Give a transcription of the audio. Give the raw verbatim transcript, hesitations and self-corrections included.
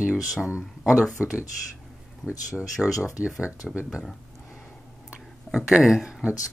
Use some other footage which uh, shows off the effect a bit better. Okay, let's